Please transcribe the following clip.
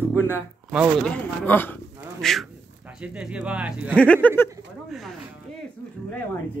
Mau deh.